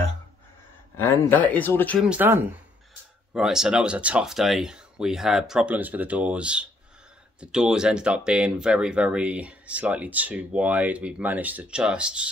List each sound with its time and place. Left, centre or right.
0.9 s speech: centre